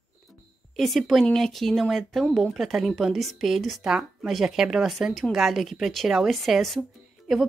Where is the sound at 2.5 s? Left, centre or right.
Centre.